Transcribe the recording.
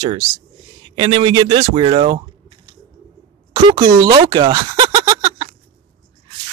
And then we get this weirdo, Cuckoo Loca.